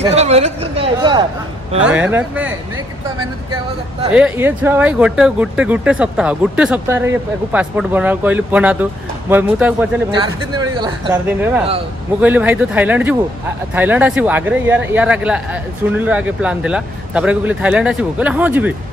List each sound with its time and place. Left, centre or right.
0.1 s speech: right
1.8 s speech: centre
4.1 s speech: centre
10.1 s speech: centre